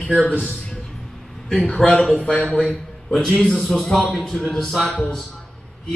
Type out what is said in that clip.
Care of this incredible family. When Jesus was talking to the disciples, he